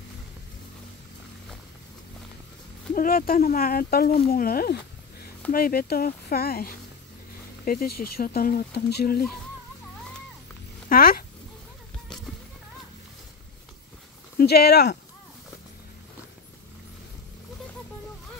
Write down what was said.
Nó ta mà tao luôn mù lỡ. Bây giờ tao phải. Bây giờ chỉ cho tao luôn tao chưa li. Hả? Dễ rồi.